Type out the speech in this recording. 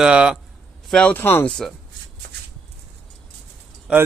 Five tons.